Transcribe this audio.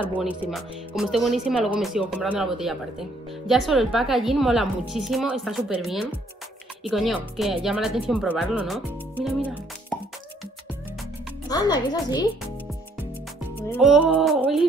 Buenísima. Como esté buenísima, luego me sigo comprando la botella aparte. Ya solo el packaging mola muchísimo, está súper bien. Y coño, que llama la atención probarlo, ¿no? Mira, mira. Anda, que es así. ¡Oh, huele!